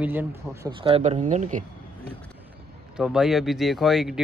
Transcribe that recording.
Million subscriber होंगे उनके। तो भाई अभी देखो एक।